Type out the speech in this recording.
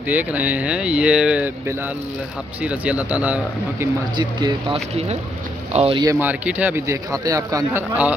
देख रहे हैं ये बिलाल हब्शी रज़ी अल्लाह ताला की मस्जिद के पास की है और ये मार्केट है। अभी दिखाते हैं आपका अंदर।